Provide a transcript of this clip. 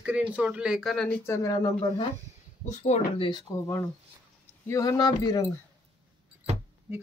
Screenshot लेकर ना नीचे मेरा नंबर है, उस पर ऑर्डर दे सको बाहणो। यो है नाभी रंग।